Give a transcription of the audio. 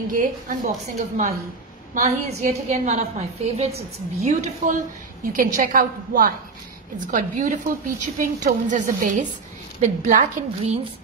Unboxing of Maahi. Maahi is yet again one of my favorites. It's beautiful. You can check out why. It's got beautiful peachy pink tones as a base with black and greens.